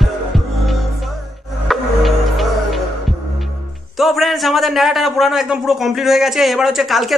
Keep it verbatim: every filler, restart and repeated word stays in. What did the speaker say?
তো ফ্রেন্ডস, আমাদের ন্যাড়া টাড়া পোড়ানো একদম পুরো কমপ্লিট হয়ে গেছে। এবার হচ্ছে কালকে।